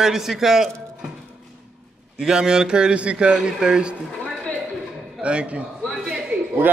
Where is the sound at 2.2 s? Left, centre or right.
Centre.